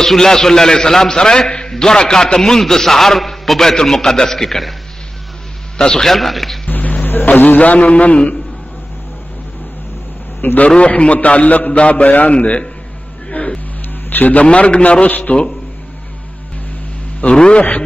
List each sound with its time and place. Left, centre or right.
0.0 s a man's voice: centre
5.8 s a man's voice: centre
6.7 s a man's voice: left
10.4 s a man's voice: left
10.8 s a man's voice: left
13.4 s a sound: left
14.1 s a man's voice: left
14.4 s a man's voice: left
17.2 s a man's voice: left